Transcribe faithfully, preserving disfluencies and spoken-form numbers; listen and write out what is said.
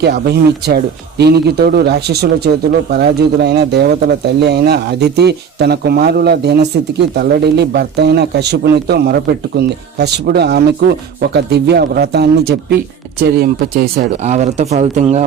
అభయమిచ్చాడు. దీనికి తోడు రాక్షసుల చేతిలో పరాజితులైన దేవతల తల్లి అయిన అదితి తన కుమారుల దీనస్థితికి తల్లడిల్లి భర్త అయిన కశ్యపునితో మొరపెట్టుకుంది. కశ్యపుడు ఆమెకు ఒక దివ్య వ్రతాన్ని చెప్పి ఆశ్చర్యింపచేశాడు. ఆ వ్రత ఫలితంగా.